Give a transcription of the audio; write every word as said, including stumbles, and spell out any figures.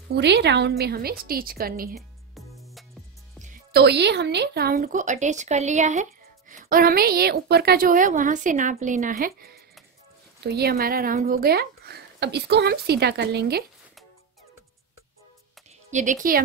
पूरे राउंड में हमें स्टिच करनी है। तो ये हमने राउंड को अटैच कर लिया है और हमें ये ऊपर का जो है वहां से नाप लेना है। तो ये हमारा राउंड हो गया। अब इसको हम सीधा कर लेंगे। ये देखिए।